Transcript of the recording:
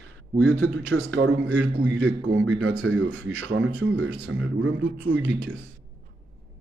Ու եթե դու չես կարող 2-3 կոմբինացիայով իշխանություն վերցնել, ուրեմն դու ծույլիկ ես։